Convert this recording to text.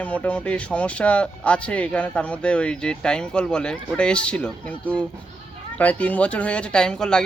মোটামুটি সমস্যা আছে এখানে। তার মধ্যে ওই যে টাইম কল বলে ওটা এসছিলো, কিন্তু প্রায় 3 বছর হয়ে গেছে টাইম কল লাগিয়ে।